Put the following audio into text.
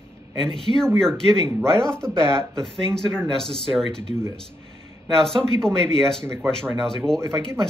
And here we are giving right off the bat the things that are necessary to do this. Now, some people may be asking the question right now, is like, well, if I get my